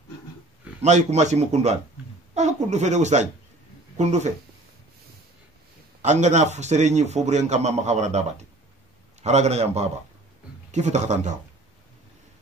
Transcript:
Mayi kuma simu kundu an. Ah, kundu fe de ustaj. Kundu fe. An ga na sere ɲi fo buren kamma maxa wara dabati. Hara ga na yam baba. Ki fita xatanta.